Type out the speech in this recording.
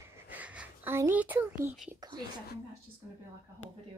I need to leave you guys. I think that's just going to be like a whole video.